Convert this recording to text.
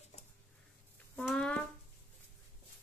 3.